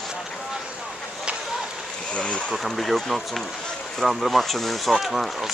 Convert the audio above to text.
Så IFK kan bygga upp något som för andra matchen nu saknar.